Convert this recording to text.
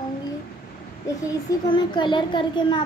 देखिए इसी को मैं कलर करके मैं।